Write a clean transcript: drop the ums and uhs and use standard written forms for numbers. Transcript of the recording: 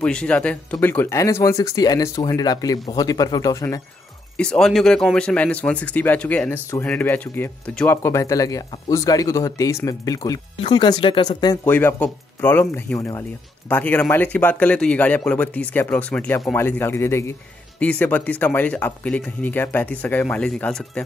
Position चाहते हैं तो बिल्कुल NS 160, NS 200 आपके लिए बहुत ही परफेक्ट ऑप्शन है। इस all new colour combination में NS 160 भी आ चुकी है, NS 200 भी आ चुकी है। तो जो आपको बेहतर लगे आप उस गाड़ी को 2023 में बिल्कुल बिल्कुल कंसिडर कर सकते हैं, कोई भी आपको प्रॉब्लम नहीं होने वाली है। बाकी अगर माइलेज की बात कर ले तो ये गाड़ी आपको लगभग 30 के अप्रॉक्सीमेटली आपको माइलेज निकाल के दे देगी। 30 से 32 का माइलेज आपके लिए कहीं नहीं गया, 35 तक का माइलेज निकाल सकते हैं।